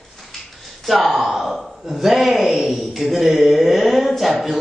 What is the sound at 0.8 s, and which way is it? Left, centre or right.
A woman's voice, centre.